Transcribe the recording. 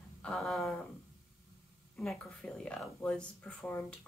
Necrophilia was performed